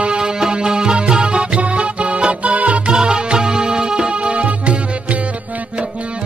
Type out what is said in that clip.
(no speech)